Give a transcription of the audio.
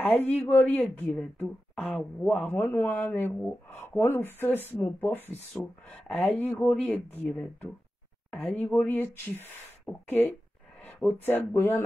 A i ye igho rrie gie vbe Ẹdo. Awa, họn ne u gha mwẹ igho, họn ne u face mu obọ fi so. A i ye igho rrie gie vbe Ẹdo. A i ye igho rrie chief, okay? Otọ ẹgbo iran